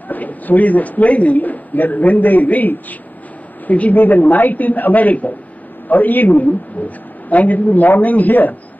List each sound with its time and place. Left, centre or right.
0.1 s a man's voice: left